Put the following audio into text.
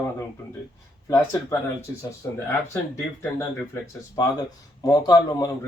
ఉంటుంది, flaccid paralysis వస్తుంది. Absent deep tendon reflexes, పాద మోకాల్లో మనం.